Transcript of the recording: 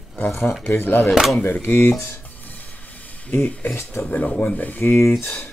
Caja que es la de Wonder Kids. Y esto es de los Wonder Kids.